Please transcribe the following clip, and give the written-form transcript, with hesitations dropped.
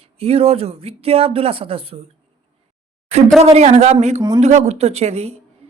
ఈరోజు విద్యార్థుల సదస్సు. ఫిబ్రవరి అనగా మీకు ముందుగా గుర్తొచ్చేది.